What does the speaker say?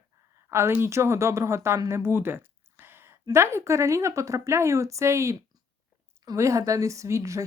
Але нічого доброго там не буде. Далі Кароліна потрапляє у цей вигаданий світ.